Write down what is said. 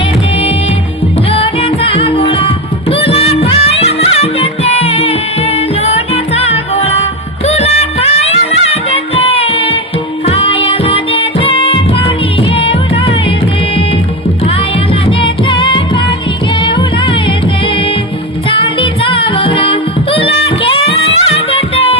देते. लोण्याचा गोळा तुला खायला देते, लोण्याचा गोळा तुला खायला देते, खायला देते, पाणी घेऊन येते, खायला देते, पाणी घेऊन येते. चांदीचा भोवरा तुला खेळायला देते.